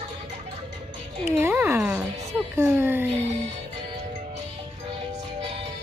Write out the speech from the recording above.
Yeah, so good.